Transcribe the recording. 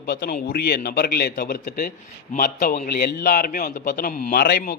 பார்த்தோன்னா உரிய நபர்களை தவிர்த்துட்டு மற்றவங்க எல்லாருமே வந்து பார்த்தோன்னா மறைமுக.